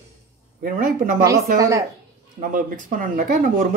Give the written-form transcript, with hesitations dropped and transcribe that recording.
வேணும்னா இப்போ நம்ம எல்லா ஃப்ளேவர் நம்ம மிக்ஸ் பண்ணணும்னாக்கா நம்ம ஒரு